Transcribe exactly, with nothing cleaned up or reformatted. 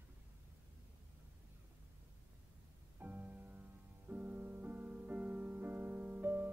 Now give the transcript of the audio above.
(no speech)